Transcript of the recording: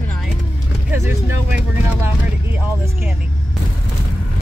And I, because there's no way we're going to allow her to eat all this candy.